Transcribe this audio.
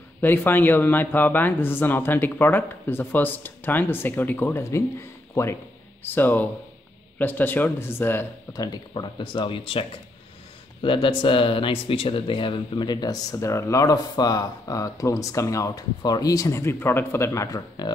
Verifying your MI Powerbank, this is an authentic product. This is the first time the security code has been queried. So rest assured, this is an authentic product. This is how you check. So that's a nice feature that they have implemented, as there are a lot of clones coming out for each and every product for that matter.